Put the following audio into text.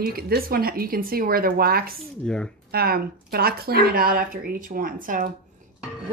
This one, you can see where the wax. Yeah. But I clean it out after each one. So.